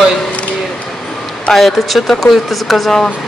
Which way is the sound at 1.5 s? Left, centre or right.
Centre.